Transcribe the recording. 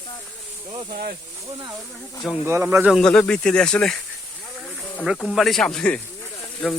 জঙ্গল, আমরা জঙ্গলের ভিতরে আসলে আমরা কোম্পানির সামনে।